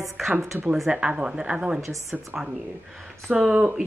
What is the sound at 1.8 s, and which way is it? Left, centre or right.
Speech, right.